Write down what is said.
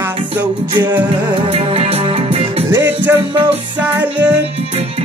Soldier. Little Mo Silent.